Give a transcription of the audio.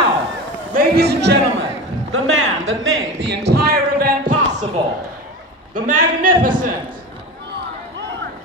Ladies and gentlemen, the man that made the entire event possible, the magnificent.